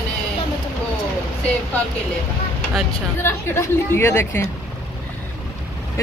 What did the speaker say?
वो सेब का, केले का। अच्छा, ये देखें।